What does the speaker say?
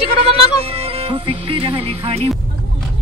करो मम्मा को।